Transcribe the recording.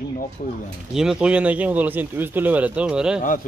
Olib qo'yilgan. Yemni to'ygandan keyin xudo xohlasa endi o'zi to'layveradi ular. Ha.